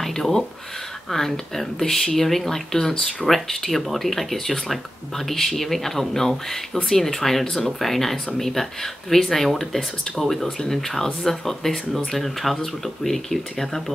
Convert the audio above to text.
Up, and the shirring like doesn't stretch to your body, like it's just like baggy shirring. I don't know, you'll see in the try on, it doesn't look very nice on me, but the reason I ordered this was to go with those linen trousers. I thought this and those linen trousers would look really cute together, but